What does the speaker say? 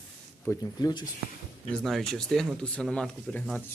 Потім включусь. Не знаю, чи встигну ту свиноматку перегнати.